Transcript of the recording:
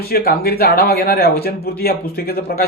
कामगिरीचा आढावा घेणाऱ्या वचनपूर्ती या पुस्तिकेचं प्रकाशन.